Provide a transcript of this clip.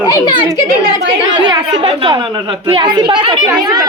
এই না, আজকে দিন, আজকে দিন। তুই আশীর্বাদ কর, তুই আশীর্বাদ কর, তুই আশীর্বাদ।